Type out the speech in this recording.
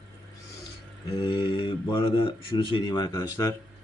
Bu arada şunu söyleyeyim arkadaşlar.